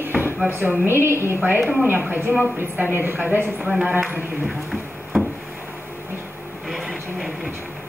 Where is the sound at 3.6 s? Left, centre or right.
Centre.